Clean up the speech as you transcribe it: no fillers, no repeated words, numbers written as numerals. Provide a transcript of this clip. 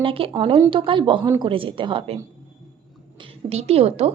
আপনাকে অনন্তকাল বহন করে যেতে হবে। দ্বিতীয়ত,